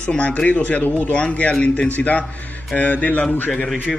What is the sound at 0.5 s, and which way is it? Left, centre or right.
Speech, left.